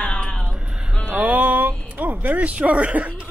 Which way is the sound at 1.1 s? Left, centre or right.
Right.